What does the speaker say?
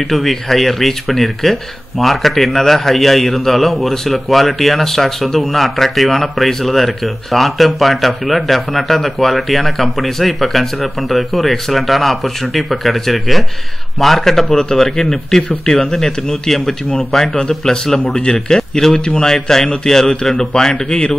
2 week ஹையை reach பண்ணியிருக்கு. Market என்னதான் ஹையாக இருந்தாலும் ஒரு சில குவாலிட்டியான ஸ்டாக்ஸ் வந்து இன்னும் அட்ராக்டிவான ப்ரைஸில் தான் இருக்குது. Long term point of வியூவில் டெஃபினட்டாக அந்த குவாலிட்டியான கம்பெனிஸை இப்போ கன்சிடர் பண்ணுறதுக்கு ஒரு எக்ஸலண்ட்டான ஆப்பர்ச்சுனிட்டி இப்போ கிடைச்சிருக்கு. மார்க்கெட்டை பொறுத்த வரைக்கும் நிஃப்டி 50 வந்து நேற்று 183 பாயிண்ட் வந்து ப்ளஸில் முடிஞ்சிருக்கு. 23,562 பாயிண்ட்டுக்கு.